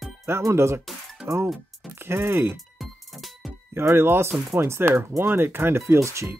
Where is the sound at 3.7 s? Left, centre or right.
Right.